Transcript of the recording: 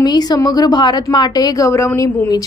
સમગ્ર ભારત માટે ગૌરવની ભૂમિ છે.